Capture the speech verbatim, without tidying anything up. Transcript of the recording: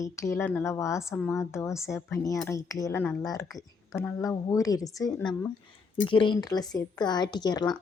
இட்லியெல்லாம் நல்லா வாசமாக, தோசை, பணியாரம், இட்லியெல்லாம் நல்லாயிருக்கு. இப்போ நல்லா ஊறிடுச்சு. நம்ம கிரைண்டரில் சேர்த்து ஆட்டிக்கிறலாம்.